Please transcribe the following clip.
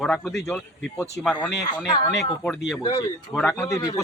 বরাক নদীর জল বিপদসীমার অনেক অনেক অনেক উপর দিয়ে বইছে। বরাক নদীর বিপদ।